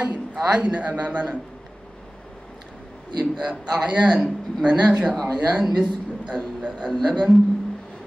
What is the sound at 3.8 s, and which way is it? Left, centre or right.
Speech, right.